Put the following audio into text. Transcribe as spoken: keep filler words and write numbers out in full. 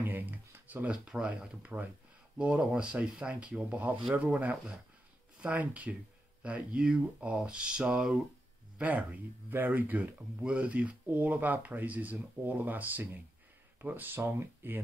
So let's pray. I can pray. Lord, I want to say thank you on behalf of everyone out there. Thank you that you are so very, very good and worthy of all of our praises and all of our singing. Put a song in.